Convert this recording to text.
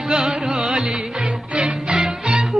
جرالي.